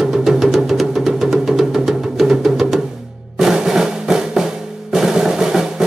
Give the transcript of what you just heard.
(no speech)